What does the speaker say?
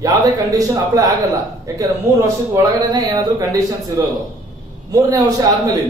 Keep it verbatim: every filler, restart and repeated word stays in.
ಯಾವುದೇ condition apply ಆಗಲ್ಲ, ಯಾಕೆಂದ್ರೆ ಮೂರು ವರ್ಷದ ಒಳಗಡೆನೆ ಏನಾದ್ರೂ ಕಂಡೀಷನ್ಸ್ ಇರೋದು. ಮೂರನೇ ವರ್ಷ ಆದ್ಮೇಲೆ.